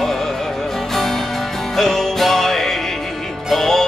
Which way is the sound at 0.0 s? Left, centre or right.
Centre.